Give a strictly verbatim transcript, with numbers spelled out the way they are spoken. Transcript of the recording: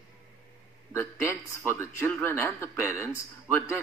The tents for the children and the parents were decorated.